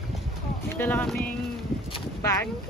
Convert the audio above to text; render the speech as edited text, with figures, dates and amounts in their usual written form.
May dala kaming bag.